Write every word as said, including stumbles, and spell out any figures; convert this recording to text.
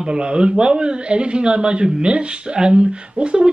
Below, as well as anything I might have missed, and also.